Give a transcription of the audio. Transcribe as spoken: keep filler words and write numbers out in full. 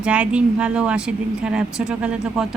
যায় দিন ভালো, আসে দিন খারাপ। ছোটকালে তো কত।